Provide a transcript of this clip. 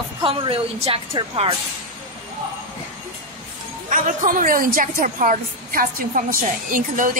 Common rail injector part. Our common rail injector part testing function including.